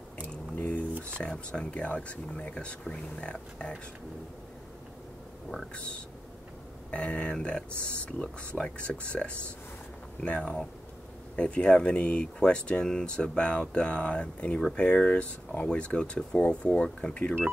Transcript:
A new Samsung Galaxy Megascreen that actually works, and that looks like success. Now, if you have any questions about any repairs, always go to 404 Computer.